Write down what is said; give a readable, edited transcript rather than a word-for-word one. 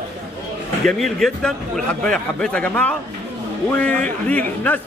جميل جدا، والحبايه حبيتها يا جماعة، وليه ناس.